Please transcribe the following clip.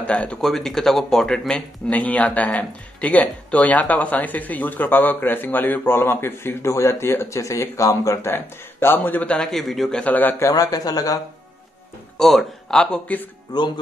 है, तो कोई भी दिक्कत आपको पोर्ट्रेट में नहीं आता है, ठीक है। तो यहाँ पे आप आसानी से इसे यूज कर पाओगे, क्रैशिंग वाली भी प्रॉब्लम आपकी फिक्स्ड हो जाती है, अच्छे से ये काम करता है। तो आप मुझे बताना कि वीडियो कैसा लगा, कैमरा कैसा लगा और आपको किस रोम के।